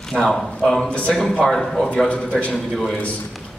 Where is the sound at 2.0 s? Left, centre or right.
Left.